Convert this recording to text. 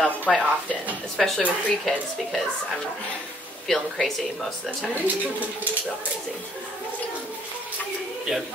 Quite often, especially with three kids, because I'm feeling crazy most of the time. Real crazy. Yeah.